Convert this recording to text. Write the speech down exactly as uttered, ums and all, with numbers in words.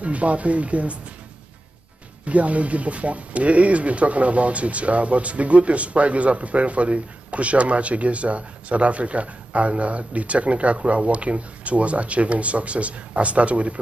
Mbappe against Gianluigi Buffon. He's been talking about it, uh, but the good thing, Super Eagles are preparing for the crucial match against uh, South Africa, and uh, the technical crew are working towards achieving success. I started with the.